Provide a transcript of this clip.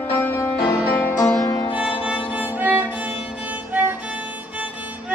(no speech)